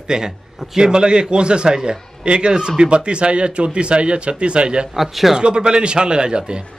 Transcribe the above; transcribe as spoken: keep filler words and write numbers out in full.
हैं कि मतलब ये कौन सा साइज है, एक बत्तीस साइज है, चौंतीस साइज है, छत्तीस साइज है। अच्छा। उसके ऊपर पहले निशान लगाए जाते हैं।